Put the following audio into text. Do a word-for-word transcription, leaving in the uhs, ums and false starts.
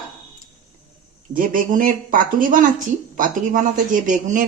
যে বেগুনের পাতুরি বানাচ্ছি, পাতুরি বানাতে যে বেগুনের।